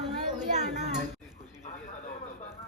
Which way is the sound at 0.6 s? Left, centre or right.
Right.